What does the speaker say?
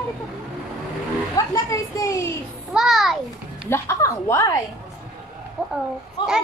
What letter is this? Y. La, Y. Uh-oh. Oo.